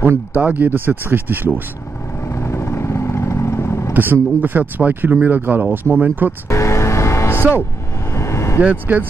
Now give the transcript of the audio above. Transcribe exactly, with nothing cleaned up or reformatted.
Und da geht es jetzt richtig los. Das sind ungefähr zwei Kilometer geradeaus. Moment kurz. So, jetzt geht's.